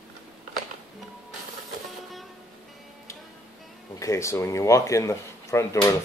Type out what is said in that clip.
Okay, so when you walk in the front door, the